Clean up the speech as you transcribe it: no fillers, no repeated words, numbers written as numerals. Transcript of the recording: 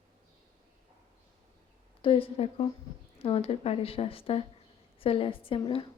তো এসে দেখো আমাদের বাড়ির রাস্তা চলে আসছি আমরা।